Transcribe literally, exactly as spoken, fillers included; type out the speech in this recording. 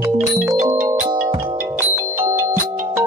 (no speech)